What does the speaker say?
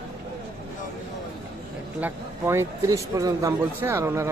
1,35,000 পর্যন্ত দাম বলছে, আর ওনারা।